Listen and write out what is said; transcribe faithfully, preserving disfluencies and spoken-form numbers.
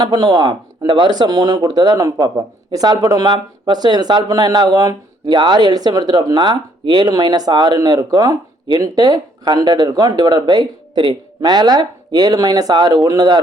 பண்ணுவோம்? அந்த வருஷம் மூணுன்னு கொடுத்ததை நம்ம பார்ப்போம். இது சால்வ் பண்ணுவோமா? ஃபஸ்ட்டு இந்த சால்வ் பண்ணால் என்ன ஆகும்? இங்கே ஆறு எல்சிஎம் எடுத்துட்டோம் அப்படின்னா ஏழு மைனஸ் ஆறுன்னு இருக்கும், இன்ட்டு ஹண்ட்ரட் இருக்கும், divided by three. மேலே ஏழு மைனஸ் ஆறு ஒன்று தான்.